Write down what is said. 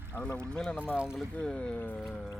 அதில் உண்மையில் நம்ம அவங்களுக்கு.